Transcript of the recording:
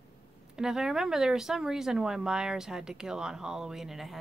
And if I remember, there was some reason why Myers had to kill on Halloween and it had